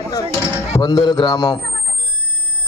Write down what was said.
పొందూరు గ్రామం.